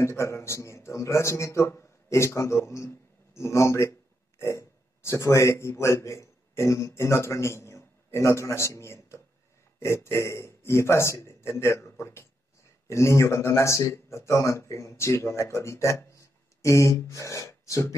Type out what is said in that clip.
Para el renacimiento. Un renacimiento es cuando un hombre se fue y vuelve en otro niño, en otro nacimiento. Y es fácil entenderlo porque el niño cuando nace lo toman, le pegan un chirlo, una colita y suspira.